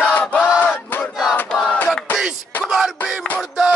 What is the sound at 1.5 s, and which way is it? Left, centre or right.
Crowd, centre.